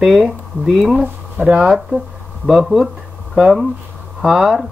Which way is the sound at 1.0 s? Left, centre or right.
Right.